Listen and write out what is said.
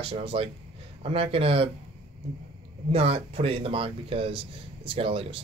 I was like, I'm not gonna not put it in the MOC because it's got a Lego.